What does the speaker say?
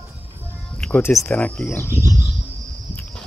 कुछ इस तरह की है।